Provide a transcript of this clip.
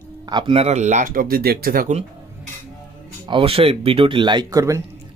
আপনারা লাস্ট অবধি দেখতে থাকুন। অবশ্যই ভিডিওটি লাইক করবেন।